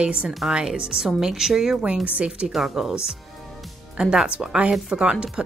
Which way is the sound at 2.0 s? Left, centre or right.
Right.